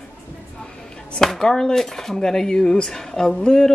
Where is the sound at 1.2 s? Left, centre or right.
Centre.